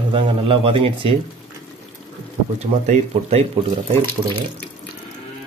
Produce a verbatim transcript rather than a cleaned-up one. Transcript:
அதுதாங்க நல்லா வதங்கிடுச்சு. கொஞ்சமாக தயிர் போட்டு தயிர் போட்டுக்கிறேன். தயிர் போடுங்க.